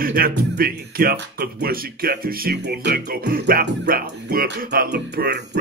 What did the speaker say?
And to be careful, cause when she catch you, she won't let go. Round, round, world, I love pretty.